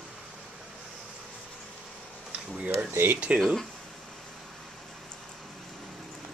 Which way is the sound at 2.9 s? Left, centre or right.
Right.